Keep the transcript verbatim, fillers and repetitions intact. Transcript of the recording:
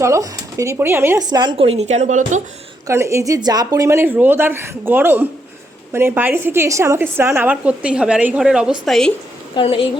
চলো বেরিয়ে পড়ি। আমি না স্নান করিনি, কেন বলো তো? কারণ এই যে যা পরিমাণে রোদ আর গরম, মানে বাইরে থেকে এসে আমাকে স্নান আবার করতেই হবে। আর এই ঘরের অবস্থা এই, কারণ এই।